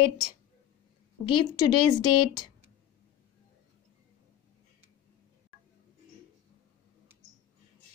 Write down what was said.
Give today's date.